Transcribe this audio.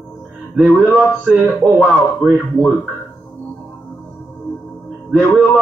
They will not say, "Oh wow, great work." They will